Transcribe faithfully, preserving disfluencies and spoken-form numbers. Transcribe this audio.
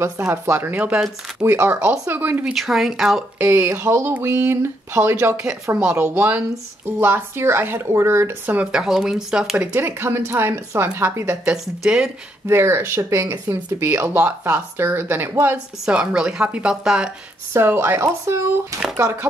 Us that have flatter nail beds. We are also going to be trying out a Halloween polygel kit from Modelones. Last year I had ordered some of their Halloween stuff, but it didn't come in time, so I'm happy that this did. Their shipping seems to be a lot faster than it was, so I'm really happy about that. So I also got a couple